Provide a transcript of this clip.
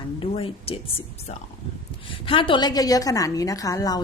ด้วย 72 ถ้าตัวเลขเยอะๆขนาดนี้นะคะ เรา